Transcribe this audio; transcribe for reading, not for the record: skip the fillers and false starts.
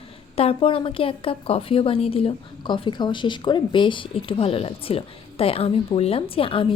তারপর আমাকে এক কাপ কফিও বানিয়ে দিল। কফি খাওয়া শেষ করে বেশ একটু ভালো লাগছিল, তাই আমি বললাম যে আমি